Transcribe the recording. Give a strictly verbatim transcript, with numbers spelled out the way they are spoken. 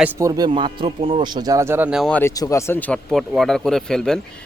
Price পড়বে মাত্র পনেরোশো। যারা যারা নেওয়ার ইচ্ছুক আছেন ঝটপট অর্ডার করে ফেলবেন।